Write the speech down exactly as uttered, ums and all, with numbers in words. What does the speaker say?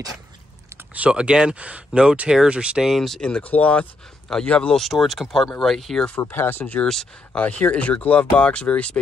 So again, no tears or stains in the cloth. Uh, you have a little storage compartment right here for passengers. Uh, here is your glove box, very spacious.